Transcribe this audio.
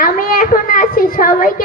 আমি এখন আছি, সবাইকে।